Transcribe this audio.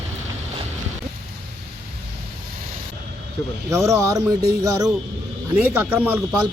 గౌరవ ఆర్మీ గారు అనేక అక్రమాలకు.